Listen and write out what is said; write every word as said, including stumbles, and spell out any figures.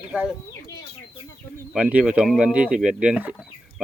วันที่ผสมวันที่สิบเอ็ดเดือน